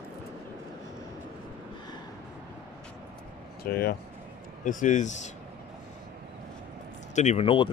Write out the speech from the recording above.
So yeah, this is, I don't even know what the